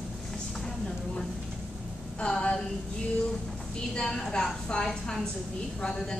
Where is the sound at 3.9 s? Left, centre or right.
Centre.